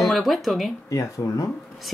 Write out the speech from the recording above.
¿Cómo lo he puesto o qué? Y azul, ¿no?